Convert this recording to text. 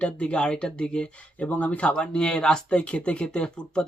দিকে, 2:30টার দিকে, এবং আমি খাবার নিয়ে রাস্তায় খেতে খেতে ফুটপাত।